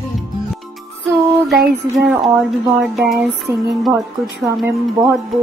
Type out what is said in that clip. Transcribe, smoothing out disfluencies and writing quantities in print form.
So guys इधर और भी बहुत डांस सिंगिंग बहुत कुछ हुआ। मैं बहुत।